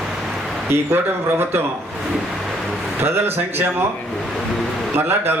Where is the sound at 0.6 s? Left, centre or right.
Right.